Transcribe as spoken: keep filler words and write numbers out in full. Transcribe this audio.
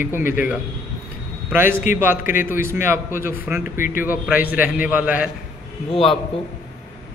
को मिलेगा। प्राइस की बात करें तो इसमें आपको जो front P T O का प्राइस रहने वाला है वो आपको।